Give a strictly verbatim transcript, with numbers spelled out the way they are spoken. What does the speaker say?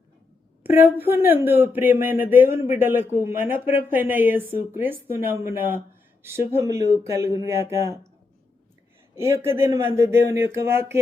ప్రభునందు ప్రియమైన దేవుని బిడ్డలకు మన ప్రభైన యేసు క్రీస్తు నామున శుభములు కలుగునుగాక. ఈ యొక్క దినమందు దేవుని యొక్క వాక్య.